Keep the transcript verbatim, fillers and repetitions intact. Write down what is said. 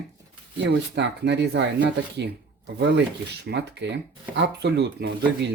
І ось так нарізаю на такі великі шматки, абсолютно довільно.